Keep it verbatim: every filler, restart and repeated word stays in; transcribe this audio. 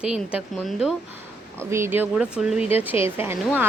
ఇంతకుముందు వీడియో కూడా full video చేశాను.